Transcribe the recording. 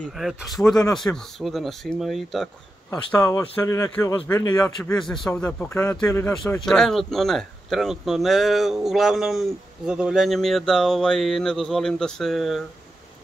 Eto, svuda nas ima. Svuda nas ima i tako. A šta, hoćete li neki ozbiljniji, jači biznis ovde pokrenuti ili nešto već radite? Trenutno ne. Trenutno ne. Uglavnom, zadovoljenje mi je da ne dozvolim da se